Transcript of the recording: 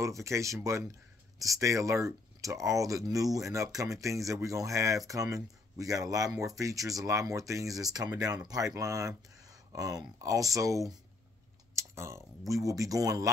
Notification button to stay alert to all the new and upcoming things that we're going to have coming. We got a lot more features, a lot more things that's coming down the pipeline. Also, we will be going live.